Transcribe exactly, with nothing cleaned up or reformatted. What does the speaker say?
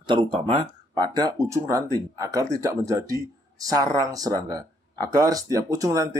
Terutama pada ujung ranting agar tidak menjadi sarang serangga. Agar setiap ujung ranting